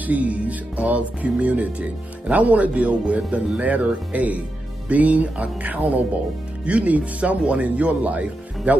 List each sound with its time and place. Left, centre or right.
0.0 s speech: right